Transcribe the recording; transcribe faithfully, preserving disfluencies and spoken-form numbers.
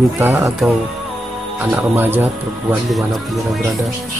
Wanita atau anak remaja perempuan dimanapun kita berada.